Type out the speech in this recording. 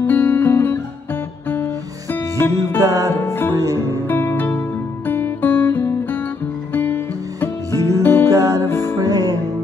You've got a friend. You've got a friend.